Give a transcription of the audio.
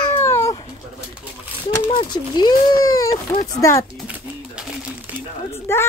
Too much gift. What's that? What's that?